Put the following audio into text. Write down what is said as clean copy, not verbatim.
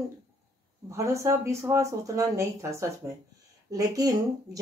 भरोसा विश्वास उतना नहीं था सच में, लेकिन।